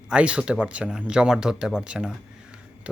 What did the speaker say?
আইস হতে পারছে না, জমাট ধরতে পারছে না। তো।